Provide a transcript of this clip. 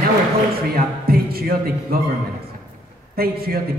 Our country, a patriotic government. Patriotic.